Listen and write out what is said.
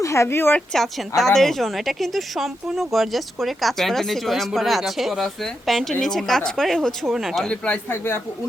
Heavy work চাচ্ছেন তাদের জন্য এটা কিন্তু সম্পূর্ণ গর্জাস করে কাজ করা, সিকোয়েন্স করা আছে, প্যান্টের নিচে কাজ করে হচ্ছে ওড়নাটা। অনলি প্রাইস থাকবে আপু।